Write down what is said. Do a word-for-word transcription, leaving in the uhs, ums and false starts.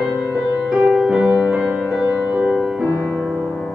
(no speech)